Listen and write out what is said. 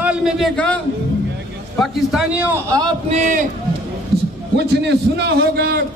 में देखा पाकिस्तानियों, आपने कुछ ने सुना होगा।